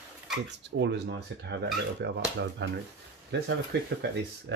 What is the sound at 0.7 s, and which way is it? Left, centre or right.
Speech, right.